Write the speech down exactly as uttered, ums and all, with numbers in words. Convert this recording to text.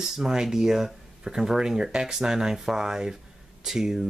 This is my idea for converting your X nine nine five to